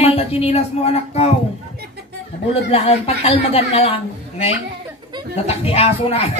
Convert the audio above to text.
Man ta tsinilas mo, anak ko. Nabulod lang, pagkalmagan na lang. Nay, tatak ti aso na.